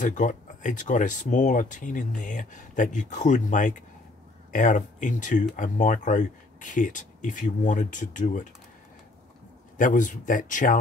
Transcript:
It's got a smaller tin in there that you could make out of into a micro kit if you wanted to do it. That was that challenge.